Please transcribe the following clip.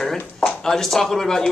Tournament. Just talk a little bit about